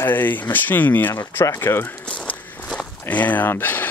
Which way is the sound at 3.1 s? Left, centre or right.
Left.